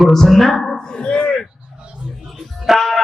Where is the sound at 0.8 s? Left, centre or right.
Left.